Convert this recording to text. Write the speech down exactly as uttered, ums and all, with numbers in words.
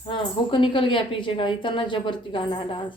हाँ, हुक निकल गया पीछे का, इतना जबरदस्त गाना, डांस.